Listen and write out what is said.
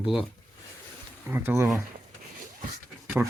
Була металева.